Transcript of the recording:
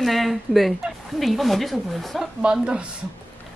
네. 근데 이건 어디서 구했어? 만들었어.